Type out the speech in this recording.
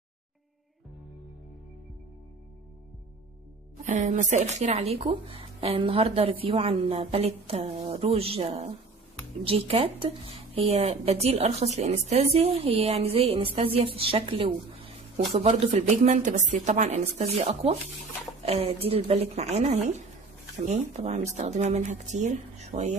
مساء الخير عليكم. النهارده review عن palette روج جي كات. هي بديل ارخص لانستازيا، هي يعني زي انستازيا في الشكل وفي برضه في ال pigment، بس طبعا انستازيا أقوى. دي ال palette معانا اهي، طبعا مستخدمة منها كتير شوية.